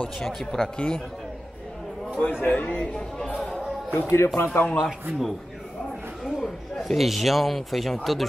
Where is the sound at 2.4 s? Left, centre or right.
Left.